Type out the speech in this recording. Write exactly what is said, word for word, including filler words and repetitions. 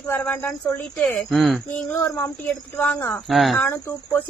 வர வேண்டாம்னு சொல்லிட்டு ம் நீங்களும் ஒரு மம்டி எடுத்துட்டு வாங்க. ஆ. நானும் தூக்கு போசி.